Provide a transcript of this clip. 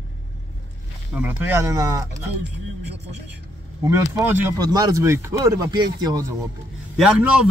Dobra, to jadę na... A co, już drzwi umiesz otworzyć? Umiem otworzyć, opie, odmarzły, kurwa, pięknie chodzą, opie. Jak nowe.